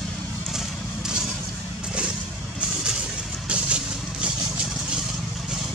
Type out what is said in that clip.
(no speech)